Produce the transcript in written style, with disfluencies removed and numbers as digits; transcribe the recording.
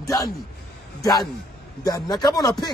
Ndani, ndani, ndani. Na kama unapinga.